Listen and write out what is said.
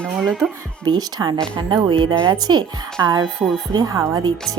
বলো তো? বেশ ঠান্ডা ঠান্ডা ওয়েদার আছে আর ফুরফুরে হাওয়া দিচ্ছে।